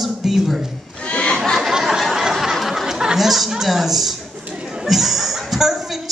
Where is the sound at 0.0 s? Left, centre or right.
Centre.